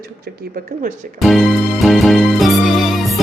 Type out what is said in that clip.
Çok çok iyi bakın. Hoşçakalın.